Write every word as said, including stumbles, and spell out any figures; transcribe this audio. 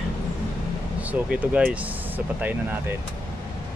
So okay to guys, so patayin na natin.